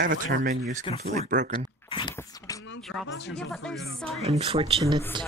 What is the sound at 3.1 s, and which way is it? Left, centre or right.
Speech, left.